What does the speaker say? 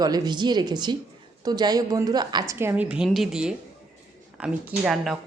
জলে ভিজিয়ে রেখেছি। তো যাই হোক বন্ধুরা, আজকে আমি ভেন্ডি দিয়ে আমি কি রান্না।